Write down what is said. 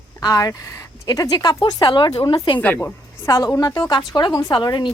আর এটা যে কাপড়, সালোয়ার ওড়না সেম কাপড়, ওড়নাতেও কাজ করা এবং সালোয়ারের।